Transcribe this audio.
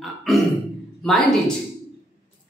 Mind it.